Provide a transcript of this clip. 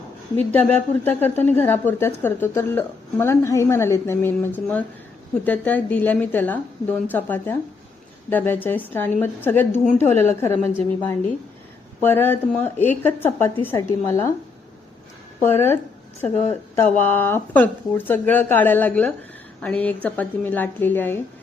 मी डब्यापुरता करतो आणि घरापुरत्याच करतो, तर मला नाही म्हणायला येत नाही मेन म्हणजे. मग होत्या त्या दिल्या मी त्याला दोन चपात्या डब्याच्या एक्स्ट्रा आणि मग सगळ्यात धुवून ठेवलेलं खरं म्हणजे मी भांडी. परत मग एकच चपातीसाठी मला परत सगळं तवा, पळपूट सगळं काढायला लागलं आणि एक चपाती मी लाटलेली आहे.